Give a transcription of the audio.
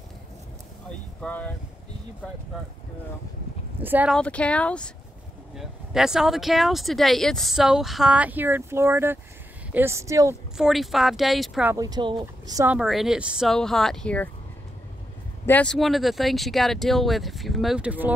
Is that all the cows? Yeah. That's all the cows today. It's so hot here in Florida. It's still 45 days probably till summer, and it's so hot here. That's one of the things you got to deal with if you've moved to Florida.